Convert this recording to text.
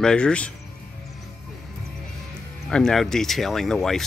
Measures. I'm now detailing the wife's